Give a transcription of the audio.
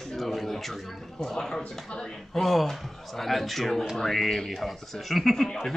That would be the dream. Oh, And then Actually, a draw. really hard decision.